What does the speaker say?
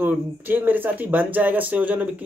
तो ठीक मेरे साथी बन जाएगा संयोजन अभिक्रिया।